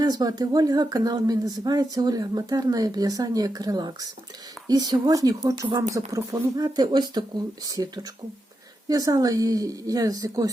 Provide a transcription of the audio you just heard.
Мене звати Ольга, канал мій називається Ольга Матерна в'язання як релакс. І сьогодні хочу вам запропонувати ось таку сіточку. В'язала її я з якогось